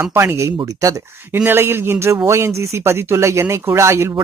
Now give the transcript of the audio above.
பணியை முடித்தது. இந்நிலையில் இன்று ONGC பதித்துள்ள எண்ணெய் குழாயில்.